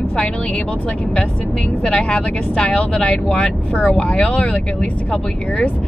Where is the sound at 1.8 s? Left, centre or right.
Left.